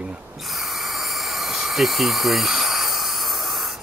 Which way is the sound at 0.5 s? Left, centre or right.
Centre.